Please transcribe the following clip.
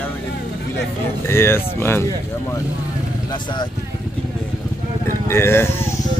Yes, man. Yeah, man. That's how I think the thing there, you know. Yeah.